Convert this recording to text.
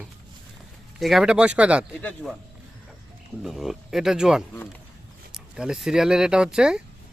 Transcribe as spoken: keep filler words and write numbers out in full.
এই গাভিটা বয়স কয় দাঁত? এটা জুয়ান। এটা জোয়ান। তাহলে সিরিয়ালের এটা হচ্ছে।